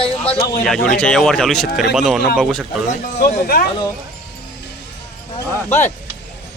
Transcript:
या जोडीच्या व्यवहार चालू आहे शेतकरी बांधवांना, बघू शकता तुम्ही. बस.